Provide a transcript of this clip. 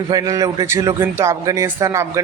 ফাইনালে উঠেছিল কিন্তু আফগানিস্তান।